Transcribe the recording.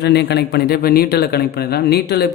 ரெண்டையும் கனெக்ட் பண்ணிவிட்டு இப்போ நியூட்ரலை கனெக்ட் பண்ணிடலாம். நியூட்ரலை.